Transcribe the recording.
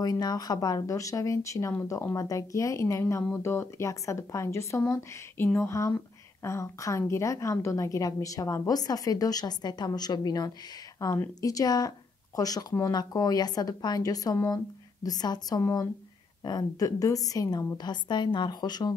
Нав хабардор шавен, чӣ намудо омадагия. Инаи намудо 150 сомон. Ино ҳам қангирак, ҳам донагирак мешаванд. Боз сафедош ҳастай, тамошобинон. Иҷа қошуқмонако 150 сомон, 200 сомон, ду се намуд ҳастай нархошон.